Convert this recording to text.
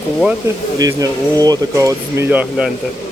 Кувати різні. О, така от змія, гляньте.